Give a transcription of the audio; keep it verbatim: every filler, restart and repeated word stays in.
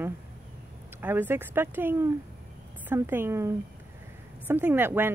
I was expecting something, something that went